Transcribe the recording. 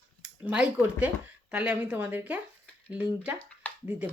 By করতে, তাহলে আমি তোমাদেরকে লিঙ্কটা দিতে।